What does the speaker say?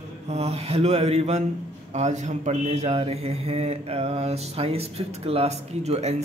Hello everyone, आज हम पढ़ने जा रहे हैं science fifth class की जो।